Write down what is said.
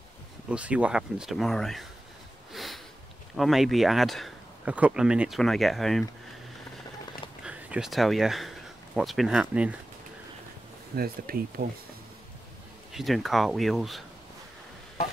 We'll see what happens tomorrow. Or maybe add a couple of minutes when I get home. Just tell you what's been happening. There's the people. She's doing cartwheels.